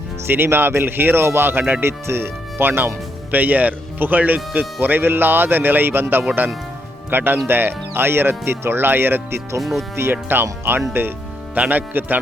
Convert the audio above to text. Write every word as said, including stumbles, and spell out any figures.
சினிமாவில் ஹீரோவாக நடித்து பணம், பெயர், புகழுக்கு குறைவில்லாத நிலை வந்தவுடன் கடந்த ஆயிரத்தி தொள்ளாயிரத்தி தொண்ணூற்றி எட்டாம் ஆண்டு தனக்கு.